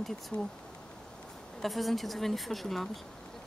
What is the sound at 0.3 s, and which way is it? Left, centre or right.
Speech, left.